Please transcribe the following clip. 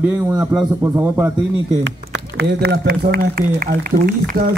Bien, un aplauso por favor para Tini, que es de las personas que altruistas.